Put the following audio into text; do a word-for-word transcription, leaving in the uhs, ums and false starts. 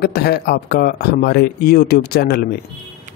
स्वागत है आपका हमारे यूट्यूब चैनल में।